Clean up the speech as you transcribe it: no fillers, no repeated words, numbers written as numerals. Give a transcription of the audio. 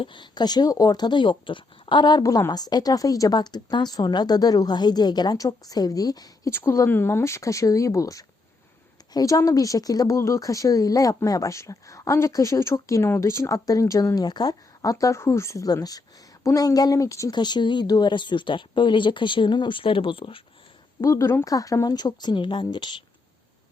Kaşığı ortada yoktur. Arar bulamaz. Etrafa iyice baktıktan sonra Dadaruh'a hediye gelen çok sevdiği hiç kullanılmamış kaşığıyı bulur. Heyecanlı bir şekilde bulduğu kaşığıyla yapmaya başlar. Ancak kaşığı çok yeni olduğu için atların canını yakar. Atlar huysuzlanır. Bunu engellemek için kaşığı duvara sürter. Böylece kaşığının uçları bozulur. Bu durum kahramanı çok sinirlendirir.